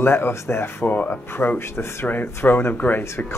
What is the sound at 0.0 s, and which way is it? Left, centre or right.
Speech, left.